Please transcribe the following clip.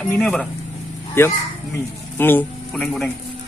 Mie apa? Ya. Mie. Mie. Kuning-kuning.